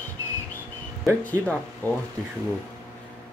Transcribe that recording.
Aqui da porta, Exu louco.